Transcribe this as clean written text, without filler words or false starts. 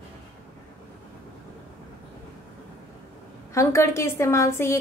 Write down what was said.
हंग curd के इस्तेमाल से ये